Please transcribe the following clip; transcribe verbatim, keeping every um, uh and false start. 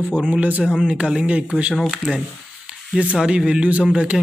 फॉर्मूले से हम निकालेंगे equation of plane. ये सारी वैल्यूज हम रखेंगे।